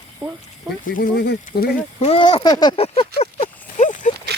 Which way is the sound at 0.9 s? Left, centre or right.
Left.